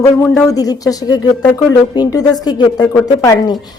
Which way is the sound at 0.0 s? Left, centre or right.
Centre.